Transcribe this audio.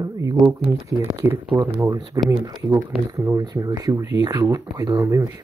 Иголка, нитка, иә, керек болар, ножницы білмеймін, бірақ иголка, нитка, ножницы мен вообще өзі 2 жыл болды пайдаланбаймын вообще.